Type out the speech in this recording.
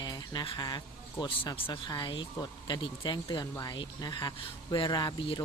นะคะ กด Subscribe กดกระดิ่งแจ้งเตือนไว้นะคะ เวลาบี